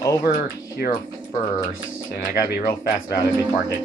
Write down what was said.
Over here first, and I gotta be real fast about it before I get